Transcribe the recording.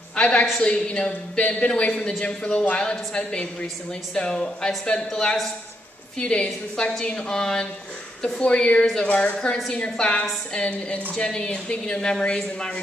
I've actually, been away from the gym for a little while. I just had a baby recently, so I spent the last few days reflecting on the 4 years of our current senior class and Jenny, and thinking of memories and my